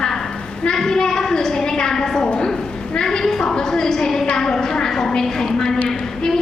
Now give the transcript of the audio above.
หน้าที่แรกก็คือใช้ในการผสม หน้าที่ที่ 2 ก็คือใช้ในการลดขนาดของเม็ดไขมันเนี่ยให้มี